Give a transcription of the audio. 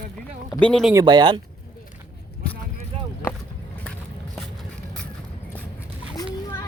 Binili nyo ba yan?